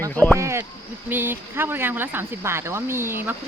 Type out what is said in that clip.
หนึ่งคน มัคคุเทศก์มีค่าบริการคนละ 30 บาท แต่ว่ามีมัคคุ